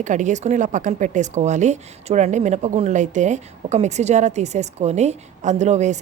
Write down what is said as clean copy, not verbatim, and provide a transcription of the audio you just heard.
కడిగేసుకొని ఇలా పక్కన పెట్టేసుకోవాలి. చూడండి, మినపగుండ్లు అయితే ఒక మిక్సీ జారా తీసేసుకొని అందులో వేసి.